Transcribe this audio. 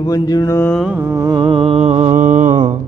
ونجݨا۔